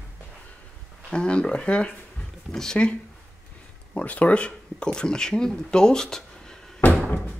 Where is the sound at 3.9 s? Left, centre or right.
Left.